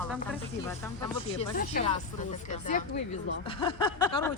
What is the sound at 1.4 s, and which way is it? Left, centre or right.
Speech, left.